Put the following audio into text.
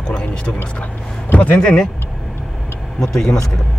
この辺にしときますか。まあ、全然ね、もっといけますけど。